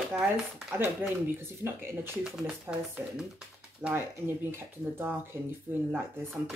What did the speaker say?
Guys, I don't blame you, because if you're not getting the truth from this person, like, and you're being kept in the dark and you're feeling like there's something